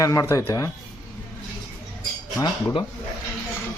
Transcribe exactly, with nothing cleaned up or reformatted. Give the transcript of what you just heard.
ಏನು ಮಾಡ್ತೈತೆ? ಹಾಂ ಗುಡು.